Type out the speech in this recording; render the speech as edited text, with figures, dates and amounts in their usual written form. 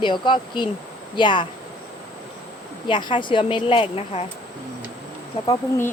เดี๋ยวก็กินยาฆ่าเชื้อเม็ดแรกนะคะ แล้วก็พรุ่งนี้